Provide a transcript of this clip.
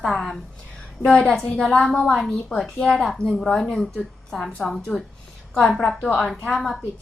ตาม โดยดัชนีดอลลาร์เมื่อวานนี้เปิดที่ระดับ 101.32 จุด ก่อนปรับตัวอ่อนค่ามาปิด